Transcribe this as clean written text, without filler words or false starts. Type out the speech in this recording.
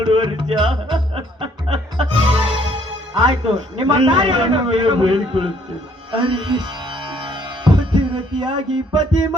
ಹರೀಶ. ಆಯ್ತು, ನಿಮ್ಮ ಕಾರ್ಯವನ್ನು ಬೇಗ ಮುಗಿಸಿ. ಬೇಡಿಕೊಳ್ಳುತ್ತೇನೆ. ಹರೀಶ್, ಪತಿವ್ರತಿಯಾಗಿ ಪತಿ.